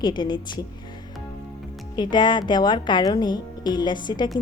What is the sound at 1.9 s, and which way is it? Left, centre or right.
A woman's voice, centre.